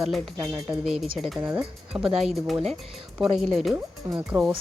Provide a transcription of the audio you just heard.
കുക്കറിലിട്ടിട്ടാണ് കേട്ടോ ഇത് വേവിച്ചെടുക്കുന്നത്. അപ്പോൾ ദാ ഇതുപോലെ പുറകിലൊരു ക്രോസ്.